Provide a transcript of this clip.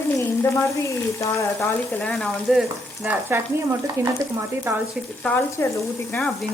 நீங்கள் இந்த மாதிரி தாளிக்கலை, நான் வந்து இந்த சட்னியை மட்டும் கிண்ணத்துக்கு மாற்றி தாளித்து அதில் ஊற்றிக்கிறேன் அப்படின்னு.